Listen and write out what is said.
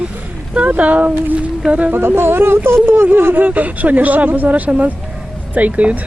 Та-дам! Шоня, ша, бо зараз ще нас цейкають.